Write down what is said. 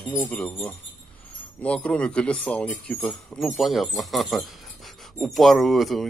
Смотрят, да. Ну, а кроме колеса у них какие-то, ну, понятно, у пары у этого.